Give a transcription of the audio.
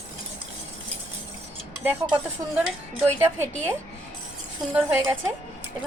দেখো কত সুন্দর দইটা ফেটিয়ে সুন্দর হয়ে গেছে। এবার।